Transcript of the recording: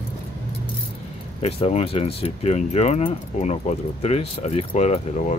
Estamos en Scipion Llona, 143, a 10 cuadras de Lobo.